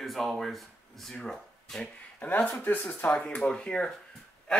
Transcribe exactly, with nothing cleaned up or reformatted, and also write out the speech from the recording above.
Is always zero. Okay? And that's what this is talking about here.